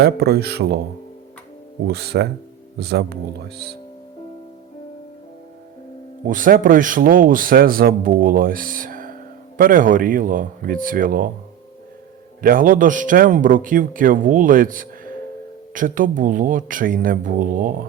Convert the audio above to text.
Пройшло, усе забулось. Усе пройшло, усе забулось, перегоріло, відцвіло, лягло дощем в бруківки вулиць, чи то було, чи й не було.